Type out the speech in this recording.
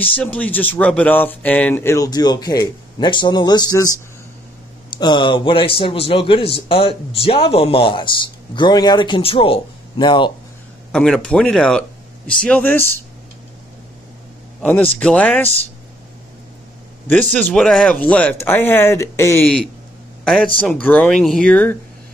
Simply just rub it off and it'll do okay. Next on the list is what I said was no good is Java moss growing out of control. Now, I'm going to point it out. You see all this? On this glass? This is what I have left. I had some growing here.